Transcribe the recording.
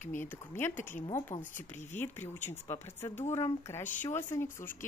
Имеет документы, клеймо, полностью привит, приучен к СПА-процедурам, к расчесыванию, к сушке.